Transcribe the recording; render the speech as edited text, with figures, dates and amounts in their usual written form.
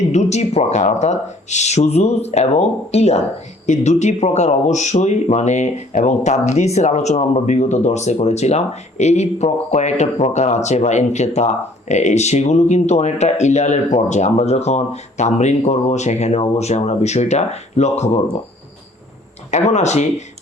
দুটি প্রকার, অর্থাৎ সুজুজ এবং ইলাল, এই দুটি প্রকার অবশ্যই মানে, এবং তাদলিসের আলোচনা আমরা বিগত দর্শে করেছিলাম। এই কয়েকটা প্রকার আছে বা ইনকিতা, সেগুলো কিন্তু অনেকটা ইলালের পর্যায়ে। আমরা যখন তামরিন করব সেখানে অবশ্যই আমরা বিষয়টা লক্ষ্য করব। এখন আসি।